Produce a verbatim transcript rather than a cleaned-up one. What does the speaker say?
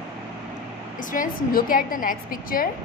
Students, look at the next picture.